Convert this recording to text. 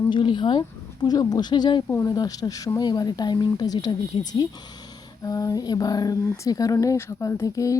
অঞ্জলি হয়। পুজো বসে যায় 9:45টার সময়, এবারে টাইমিংটা যেটা দেখেছি। এবার সে কারণে সকাল থেকেই।